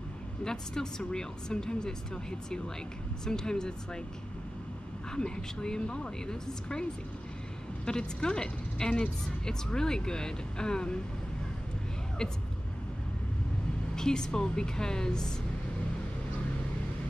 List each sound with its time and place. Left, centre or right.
0.4 s a woman's voice: centre
3.3 s a woman's voice: centre
5.1 s a woman's voice: centre
12.2 s a woman's voice: centre
13.9 s a woman's voice: centre